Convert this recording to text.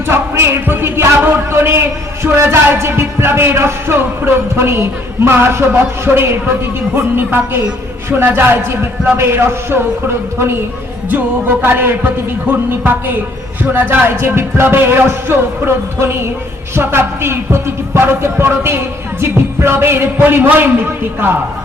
চক্রের প্রতিটি আবর্তনে শোনা যায় যে বিপ্লবের অশ্ব ধ্বনি। মাস ও বৎসরের প্রতিটি ঘূর্ণিপাকে শোনা যায় যে বিপ্লবের অশ্ব ধ্বনি। যুগ ও কালের প্রতিটি ঘূর্ণিপাকে শোনা যায় যে বিপ্লবের অশ্ব ধ্বনি। শতাব্দীর প্রতিটি পরতে পরতে যে বিপ্লবের পলিময় মৃত্তিকা।